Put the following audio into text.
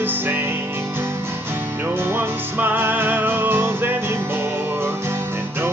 The same. No one smiles anymore, and no